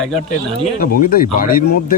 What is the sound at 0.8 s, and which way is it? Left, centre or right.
Speech, left.